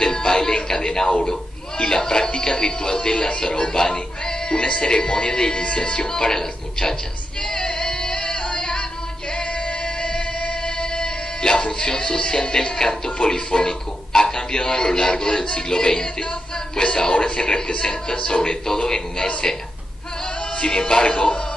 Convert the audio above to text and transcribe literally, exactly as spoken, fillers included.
Del baile en cadena oro y la práctica ritual de la Soroubane, una ceremonia de iniciación para las muchachas. La función social del canto polifónico ha cambiado a lo largo del siglo veinte, pues ahora se representa sobre todo en una escena. Sin embargo,